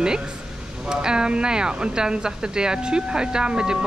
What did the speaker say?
Nix. Naja, und dann sagte der Typ halt da mit dem